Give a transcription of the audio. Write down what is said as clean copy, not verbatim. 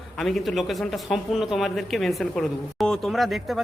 আমি কিন্তু লোকেশনটা সম্পূর্ণ তোমাদেরকে মেনশন করে দেবো। তো তোমরা দেখতে পাচ্ছ।